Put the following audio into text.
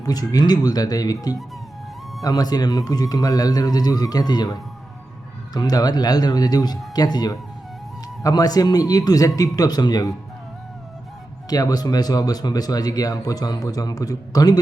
પૂછ્યું, હિન્દી બોલતા હતા એ વ્યક્તિ. આ માસીને એમને પૂછ્યું કે મારે લાલ દરવાજા જવું છે, ક્યાંથી જવાય? અમદાવાદ લાલ દરવાજા જવું છે, ક્યાંથી જવાય? આ માસી એમને A to Z tiptop સમજાવ્યું કે આ બસમાં બેસો, આ બસમાં બેસો, આ જગ્યાએ આમ પહોંચો, આમ પહોંચો, આમ પહોંચો, ઘણી બધી.